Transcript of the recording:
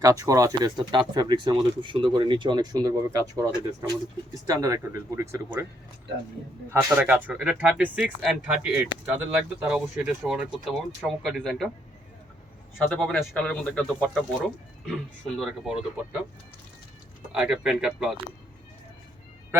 কাজ করা আছে ড্রেসটা, তাঁত ফ্যাব্রিক্সের মধ্যে খুব সুন্দর করে নিচে অনেক সুন্দরভাবে কাজ করা আছে ড্রেসটার মধ্যে। খুব স্ট্যান্ডার্ড একটা ড্রেস, বুটিক্সের উপরে হাতারা কাজ করা। এটা 36 অ্যান্ড 38, যাদের লাগবে তারা অবশ্যই ড্রেসটা অর্ডার করতে পারবেন। চমৎকার ডিজাইনটা। সাথে পাবেন অ্যাশ কালারের মধ্যে একটা দোপাট্টা, বড় সুন্দর একটা বড় দোপাট্টা, আর একটা প্যান্ট কাট প্লাজো।